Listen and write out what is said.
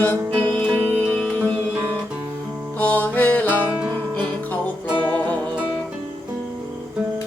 อง ถอยหลังเข้าคลอง